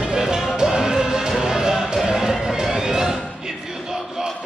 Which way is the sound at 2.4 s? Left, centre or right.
Centre.